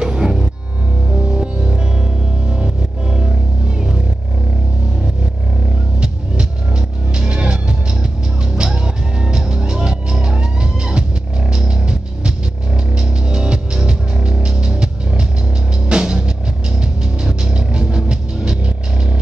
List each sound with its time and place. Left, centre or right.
0.0 s music: centre
7.2 s music: right
8.5 s music: centre